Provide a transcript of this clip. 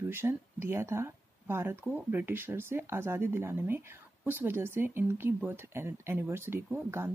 दिया था भारत को ब्रिटिशर से आज़ादी दिलाने में, उस वजह से इनकी बर्थ एनिवर्सरी को गांधी।